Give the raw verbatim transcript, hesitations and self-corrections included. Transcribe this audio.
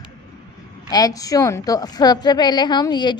As shown. तो सबसे पहले हम ये।